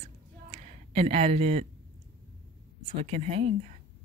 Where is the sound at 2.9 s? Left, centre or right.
Right.